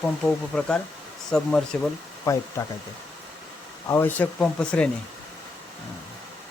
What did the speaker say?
Pump उपप्रकार submersible pipe टाकायचे. आवश्यक पंप श्रेणी.